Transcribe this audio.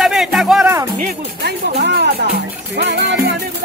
Agora, amigos da Embolada. Vai lá, meu amigo.